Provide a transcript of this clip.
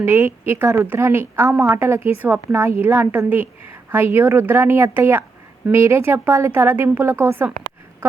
ఇక రుద్రాణి. ఆ మాటలకి స్వప్న ఇలా అంటుంది, అయ్యో రుద్రాణి అత్తయ్య, మీరే చెప్పాలి తలదింపుల కోసం.